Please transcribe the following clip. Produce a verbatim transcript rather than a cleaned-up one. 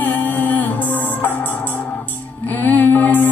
Mm.